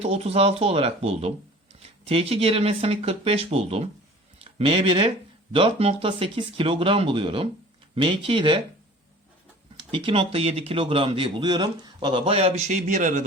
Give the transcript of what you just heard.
36 olarak buldum. T2 gerilmesini 45 buldum. M1'i 4.8 kilogram buluyorum. M2'yi de 2.7 kilogram diye buluyorum. Valla bayağı bir şeyi bir arada.